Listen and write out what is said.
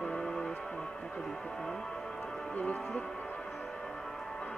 Sport Digital. Jeg vil klikke.